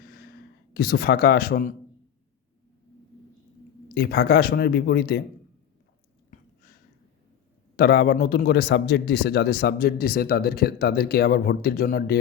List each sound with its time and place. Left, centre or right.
0.0 s a sound: left
3.8 s speech: left
7.8 s speech: left